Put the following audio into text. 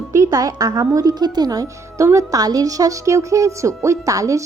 সত্যি তাই আহামরি খেতে নয়। তোমরা তালের শ্বাস কেউ খেয়েছো? ওই তালের।